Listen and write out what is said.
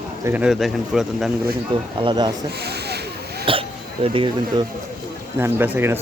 এখানে দেখেন পুরাতন ধানগুলো কিন্তু আলাদা আছে। তো এদিকে কিন্তু ধান বেচা কিনা।